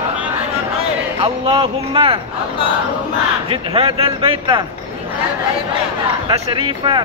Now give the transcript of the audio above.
Allahumma zid hadzal baita tasyrifan.